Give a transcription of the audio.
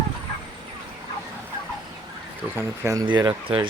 তো এখানে ফ্যান দিয়ে রাখতে হয়।